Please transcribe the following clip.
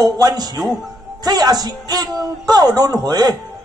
冤仇，这也是因果轮回。